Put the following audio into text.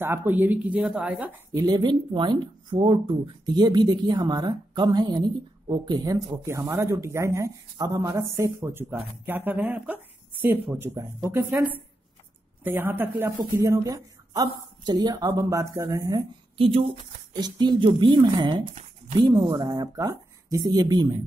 तो आपको ये भी कीजिएगा तो आएगा 11.42। तो ये भी देखिए हमारा कम है, यानी कि okay, hence okay, हमारा जो डिजाइन है अब हमारा सेफ हो चुका है। क्या कर रहे हैं आपका सेफ हो चुका है। ओके फ्रेंड्स, तो यहां तक आपको क्लियर हो गया। अब चलिए, अब हम बात कर रहे हैं कि जो स्टील जो बीम है, बीम हो रहा है आपका, जैसे ये बीम है।